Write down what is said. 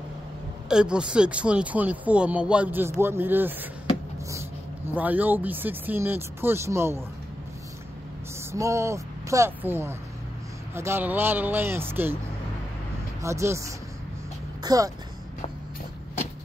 April 6, 2024. My wife just bought me this Ryobi 16-inch push mower. Small platform. I got a lot of landscape. I just cut.